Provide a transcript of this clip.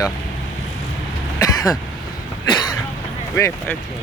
왜 빨리.